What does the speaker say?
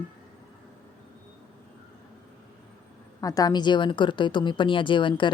आता आम्ही जेवण करतोय, तुम्ही पण या जेवण करा.